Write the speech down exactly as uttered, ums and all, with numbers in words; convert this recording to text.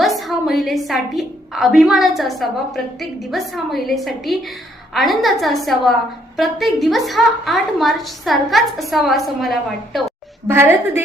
हा महिलेसाठी अभिमानाचा असावा, प्रत्येक दिवस हा महिलेसाठी आनंदाचा असावा, प्रत्येक दिवस हा आठ मार्च सारखाच असावा असं मला वाटतं. भारत.